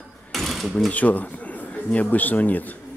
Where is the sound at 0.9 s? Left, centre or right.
Left.